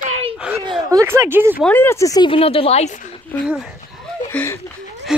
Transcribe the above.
It looks like Jesus wanted us to save another life.